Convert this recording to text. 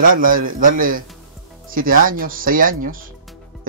Darle 7 años, 6 años.